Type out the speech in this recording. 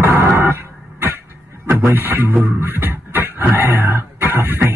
The way she moved, her hair, her face.